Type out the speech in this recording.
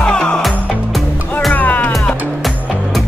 Hurrah!